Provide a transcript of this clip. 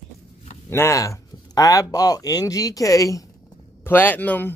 Now, I bought NGK Platinum